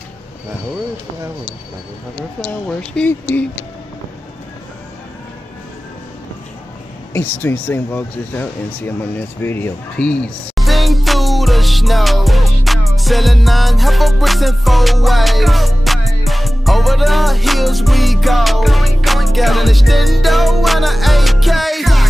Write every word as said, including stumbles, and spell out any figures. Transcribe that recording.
Flowers, flowers, flowers, flowers, flowers. Hee hee. Instant Same Vlogs is out, and see you on my next video. Peace. Thing through the snow, selling nine heifer bricks in four ways. Over the hills we go. Got an extendo and an A K.